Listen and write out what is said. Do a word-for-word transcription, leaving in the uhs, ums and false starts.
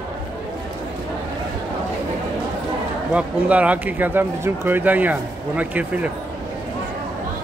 Bak bunlar hakikaten bizim köyden yani. Buna kefilim.